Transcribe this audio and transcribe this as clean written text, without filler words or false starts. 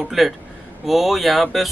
Outlet वो यहाँ पे।